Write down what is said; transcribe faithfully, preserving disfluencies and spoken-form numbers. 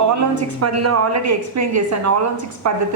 All on six పద్ధతిలో already explain చేశాను. All on six పద్ధతి.